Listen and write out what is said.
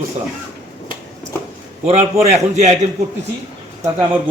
করছিলাম। করার পর এখন যে আইটেম করতেছি তাতে আমার।